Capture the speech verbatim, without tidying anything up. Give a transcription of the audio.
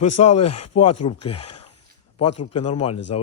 Писали патрубки. Патрубки нормальні.